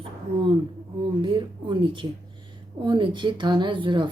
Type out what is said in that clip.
10, 11, 12. 12 tane zürafa.